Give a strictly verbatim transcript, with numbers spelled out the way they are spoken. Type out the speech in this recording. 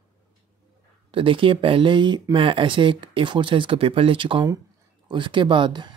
तो देखिए, पहले ही मैं ऐसे एक ए फोर साइज़ का पेपर ले चुका हूँ। उसके बाद।